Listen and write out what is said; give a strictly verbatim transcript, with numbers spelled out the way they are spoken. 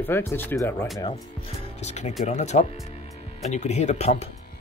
Folks, let's do that right now. Just connect it on the top, and you can hear the pump.